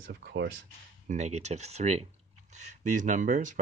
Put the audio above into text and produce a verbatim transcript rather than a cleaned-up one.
Of course, negative three. These numbers